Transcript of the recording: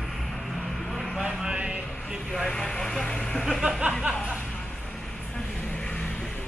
You want to buy my KPI?